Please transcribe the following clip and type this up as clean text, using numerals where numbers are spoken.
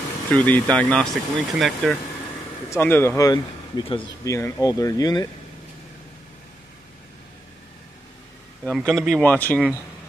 Through the DiagnosticLink connector. It's under the hood because it's being an older unit. And I'm going to be watching